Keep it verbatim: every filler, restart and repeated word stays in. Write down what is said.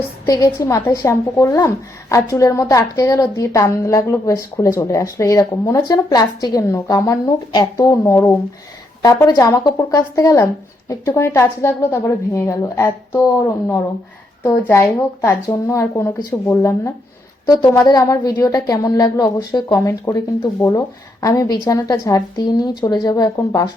ঘষতে গেছি, মাথায় শ্যাম্পু করলাম আর চুলের মধ্যে আটকে গেল, দিয়ে টান লাগলো, বেশ খুলে চলে আসলো। এরকম মনে হচ্ছে যেন প্লাস্টিকের নখ। আমার নখ এত নরম। তারপরে জামা কাপড় কাচতে গেলাম, একটুখানি টাচ লাগলো, তারপরে ভেঙে গেল, এত নরম। তো যাই হোক, তার জন্য আর কোনো কিছু বললাম না। তো তোমাদের আমার ভিডিওটা কেমন লাগলো অবশ্যই কমেন্ট করে কিন্তু বলো। আমি বিছানাটা ঝাড় দিয়ে নিয়ে চলে যাব এখন বাসন।